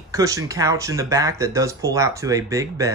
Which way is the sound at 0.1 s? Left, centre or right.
Centre.